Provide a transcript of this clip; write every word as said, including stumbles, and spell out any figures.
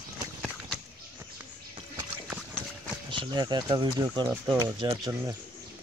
আসলে একা একা ভিডিও করা তো, যার জন্য।